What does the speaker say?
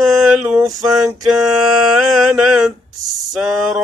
فكانت سرابا.